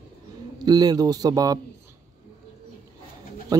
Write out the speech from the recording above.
लें दोस्तों, अब आप।